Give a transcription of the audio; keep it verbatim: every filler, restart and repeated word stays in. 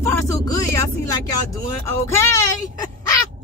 Far so good. Y'all seem like y'all doing okay.